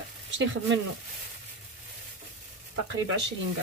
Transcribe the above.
باش ناخذ منه تقريبا 20.